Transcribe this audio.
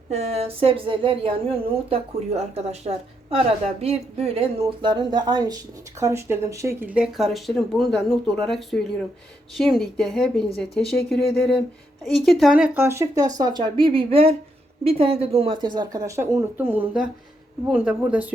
Sebzeler yanıyor, nohut da kuruyor arkadaşlar. Arada bir böyle nohutların da aynı karıştırdığım şekilde karıştırın. Bunu da not olarak söylüyorum. Şimdi de hepinize teşekkür ederim. 2 tane kaşık da salça, bir biber, bir tane de domates arkadaşlar. Unuttum bunu da. Bunu da burada.